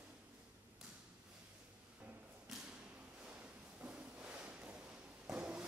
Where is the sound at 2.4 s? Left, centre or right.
Centre.